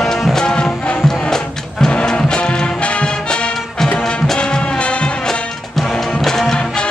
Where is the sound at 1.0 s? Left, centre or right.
Centre; by 5.1 s left.